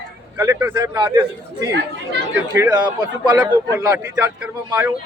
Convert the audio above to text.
Collector સાહેબના આદેશથી પશુપાલકો પર લાઠીચાર્જ કરવામાં આવ્યો.